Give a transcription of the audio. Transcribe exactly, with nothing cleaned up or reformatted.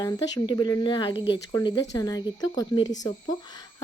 ಅಂತ ಶುಂಠಿ ಬೆಳ್ಳುಳ್ಳಿನ ಹಾಗೆ ಗೆಚ್ಕೊಂಡಿದ್ದೆ, ಚೆನ್ನಾಗಿತ್ತು. ಕೊತ್ತಂಬರಿ ಸೊಪ್ಪು.